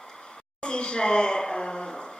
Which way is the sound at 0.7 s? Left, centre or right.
Left.